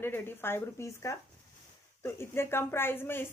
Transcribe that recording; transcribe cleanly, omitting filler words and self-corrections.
185 rupees का। तो इतने कम प्राइस में इस